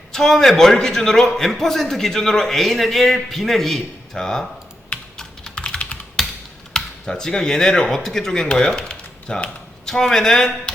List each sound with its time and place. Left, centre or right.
0.1 s a man's voice: centre
5.5 s computer keyboard: left
6.2 s computer keyboard: centre
6.7 s a man's voice: centre